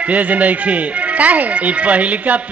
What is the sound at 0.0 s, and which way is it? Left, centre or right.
A woman's voice, right.